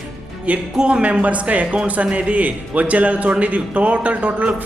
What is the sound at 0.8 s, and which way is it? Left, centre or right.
Speech, right.